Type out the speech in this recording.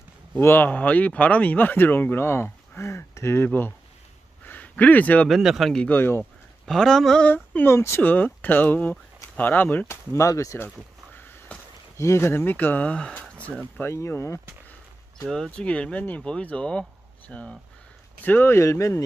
와, 이 바람이 이만히 들어오는구나. 대박. 그리고 제가 맨날 하는 게 이거요. 바람아 멈추어다오. 바람을 막으시라고. 이해가 됩니까? 자, 봐요. 저쪽에 열매님 보이죠? 자, 저 열매님.